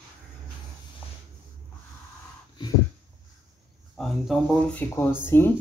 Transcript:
Ó, então o bolo ficou assim.